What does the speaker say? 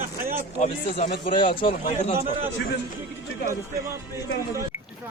Abi size zahmet burayı açalım. Ben buradan çıkartalım. Çıkın. Çık abi.